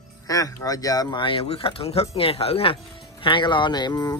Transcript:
Ha. Rồi giờ mời quý khách thưởng thức nghe thử ha. Hai cái lo này em.